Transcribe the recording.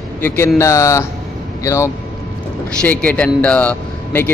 You can shake it and make it.